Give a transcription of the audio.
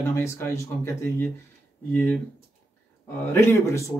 नाम है इसका, जिसको हम कहते हैं ये रिन्यूएबल रिसोर्स।